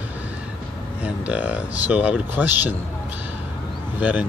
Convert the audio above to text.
And so I would question that.